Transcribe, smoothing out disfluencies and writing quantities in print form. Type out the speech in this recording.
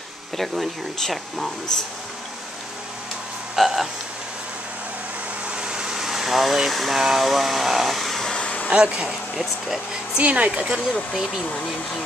Better go in here and check Mom's cauliflower. Okay, it's good. See, and I got a little baby one in here.